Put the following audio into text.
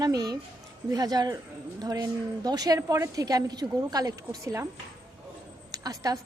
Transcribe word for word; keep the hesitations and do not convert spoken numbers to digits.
আমি দুই হাজার ধরেন দশের পরের থেকে আমি কিছু গরু কালেক্ট করছিলাম আস্তে আস্তে।